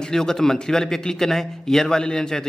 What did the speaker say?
Monthly होगा तो monthly वाले पे क्लिक करना है, ईयर वाले लेना चाहे तो।